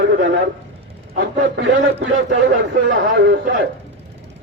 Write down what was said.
जाणार. आमचा पिढ्याना पिढ्या चालत असलेला हा व्यवसाय.